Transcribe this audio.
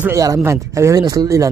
Isla ciyaaraan, ma fahantay? Habeen habeen isla dhiilaan.